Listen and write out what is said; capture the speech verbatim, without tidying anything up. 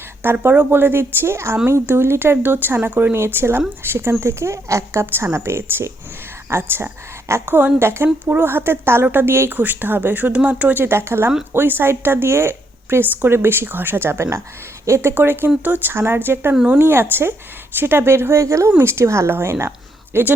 তারপরেও বলে দিচ্ছি, আমি দুই লিটার দুধ ছানা করে নিয়েছিলাম, সেখান থেকে এক কাপ ছানা পেয়েছি। আচ্ছা, এখন দেখেন পুরো হাতের তালুটা দিয়েই ঘষতে হবে, শুধুমাত্র ওই যে দেখালাম ওই সাইডটা দিয়ে প্রেস করে বেশি ঘষা যাবে না। এতে করে কিন্তু ছানার যে একটা ননি আছে সেটা বের হয়ে গেলেও মিষ্টি ভালো হয় না। এই জন্য।